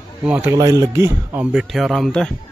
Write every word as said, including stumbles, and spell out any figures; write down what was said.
वहाँ तक लाइन लगी, हम बैठे आराम से।